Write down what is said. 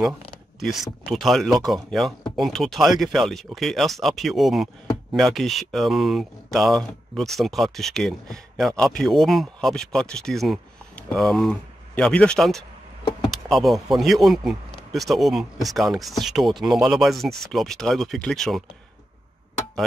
Die ist total locker, ja, und total gefährlich. Okay, erst ab hier oben merke ich, da wird's dann praktisch gehen. Ja, ab hier oben habe ich praktisch diesen ja, Widerstand, aber von hier unten bis da oben ist gar nichts, ist tot. Und normalerweise sind es, glaube ich, 3 oder 4 Klicks schon.